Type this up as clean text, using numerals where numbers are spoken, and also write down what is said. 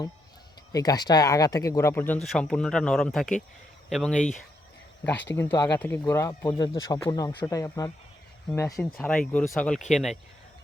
এই ঘাসটা আগা থেকে গোড়া পর্যন্ত সম্পূর্ণটা নরম থাকে এবং এই ঘাসটি কিন্তু আগা থেকে গোড়া পর্যন্ত সম্পূর্ণ অংশটাই আপনার মেশিন ছাড়াই গরু ছাগল খেয়ে নেয়।